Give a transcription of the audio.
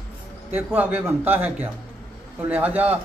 देखो आगे बनता है क्या। तो लिहाजा।